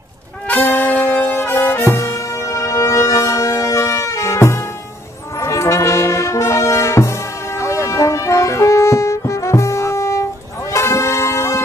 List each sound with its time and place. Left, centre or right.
0.5 s brass instrument: left
1.1 s brass instrument: left
10.7 s music: left